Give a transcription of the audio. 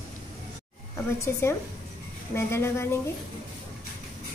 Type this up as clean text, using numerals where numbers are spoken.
अब अच्छे से हम मैदा लगा लेंगे।